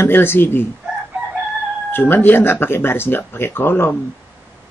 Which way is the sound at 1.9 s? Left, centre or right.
Left.